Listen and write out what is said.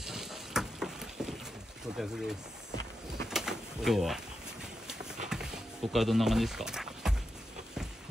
到着です。今日はここからどんな感じですか？